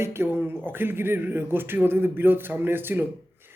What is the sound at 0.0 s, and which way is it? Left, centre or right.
Speech, right.